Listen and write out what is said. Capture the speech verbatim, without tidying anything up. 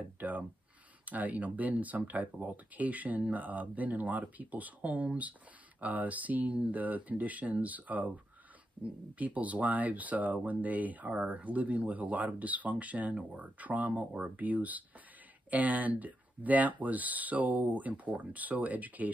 Um, uh, you know, been in some type of altercation, uh, been in a lot of people's homes, uh, seen the conditions of people's lives uh, when they are living with a lot of dysfunction or trauma or abuse. And that was so important, so educational.